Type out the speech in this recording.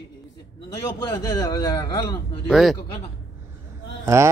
No, yo pura vender de agarrarlo, no, yo con calma. Ah.